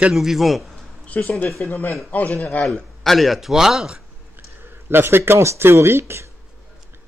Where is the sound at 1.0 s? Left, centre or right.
Left.